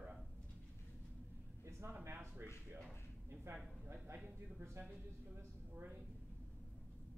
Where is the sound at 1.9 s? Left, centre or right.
Right.